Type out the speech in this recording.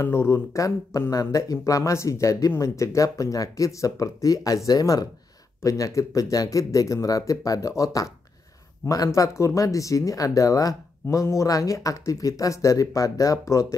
Menurunkan penanda inflamasi, jadi mencegah penyakit seperti Alzheimer, penyakit-penyakit degeneratif pada otak. Manfaat kurma di sini adalah mengurangi aktivitas daripada protein.